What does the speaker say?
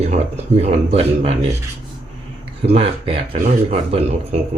มีฮอดเบิ้ลบาดนี้ คือมาแปลกแต่เนาะ มีฮอดเบิ้ล 66